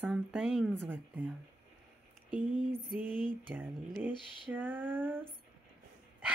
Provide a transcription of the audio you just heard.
Some things with them. Easy, delicious.